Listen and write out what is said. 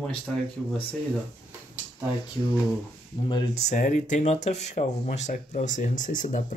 Mostrar aqui pra vocês, ó. Tá aqui o número de série e tem nota fiscal. Vou mostrar aqui pra vocês. Não sei se dá pra